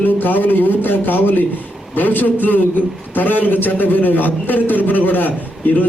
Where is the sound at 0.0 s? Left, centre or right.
Left.